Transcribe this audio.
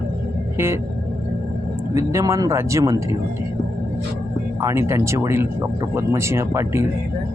हे विद्यमान राज्यमंत्री होते आणि त्यांचे वडील डॉक्टर पद्मसिंह पाटील.